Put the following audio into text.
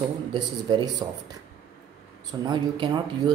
So this is very soft. So now you cannot use.